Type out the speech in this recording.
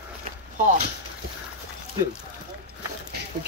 Ha.